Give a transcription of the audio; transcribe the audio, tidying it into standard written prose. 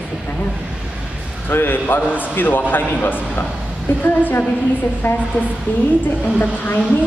있을까요? 저의 빠른 스피드와 타이밍인 것 같습니다. Because of his fast speed and the timing.